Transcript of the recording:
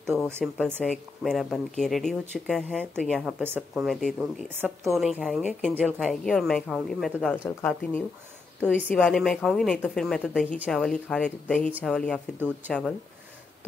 तो सिंपल सा एक मेरा बन के रेडी हो चुका है। तो यहाँ पर सबको मैं दे दूँगी, सब तो नहीं खाएंगे, किंजल खाएगी और मैं खाऊंगी। मैं तो दाल चावल खाती नहीं हूँ, तो इसी बहाने मैं खाऊंगी, नहीं तो फिर मैं तो दही चावल ही खा लेती हूँ, दही चावल या फिर दूध चावल। तो।